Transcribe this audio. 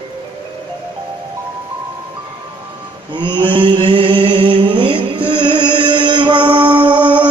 मेरे मितवा।